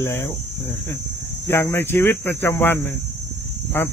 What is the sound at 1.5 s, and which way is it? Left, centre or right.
Speech, left.